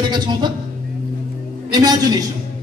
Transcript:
गरेका छौँ त? इमेजिनेसन।